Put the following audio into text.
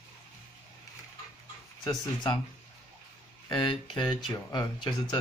这四张 AK92就是这。